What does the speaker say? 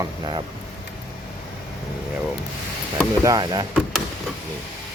นะครับ นี่ครับผมใช้มือได้นะ นี่